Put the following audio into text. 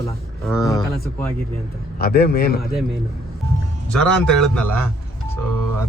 ಕಾಲ ಸುಖವಾಗಿರ್ಲಿ ಅಂತ. ಅದೇ ಮೇನ್. ಅದೇ ಮೇನ್. ಜ್ವರ ಅಂತ ಹೇಳಿದ್ನಲ್ಲ, ಸೊ.